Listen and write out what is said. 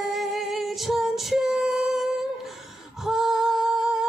成全。